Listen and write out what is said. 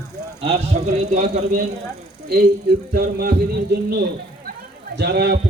আর সকলে দোয়া করবেন এই ইফতার মাহফিলের জন্য যারা।